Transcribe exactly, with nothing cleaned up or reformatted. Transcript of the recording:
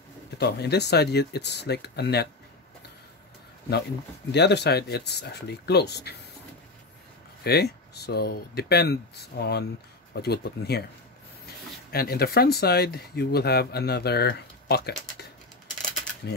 Ito, in this side, it's like a net. Now in the other side, it's actually closed. Okay, so depends on what you would put in here. And in the front side, you will have another pocket. In here.